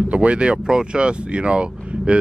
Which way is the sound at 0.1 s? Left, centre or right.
Right.